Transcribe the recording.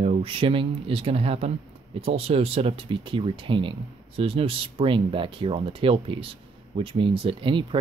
No shimming is going to happen. It's also set up to be key retaining, so there's no spring back here on the tailpiece, which means that any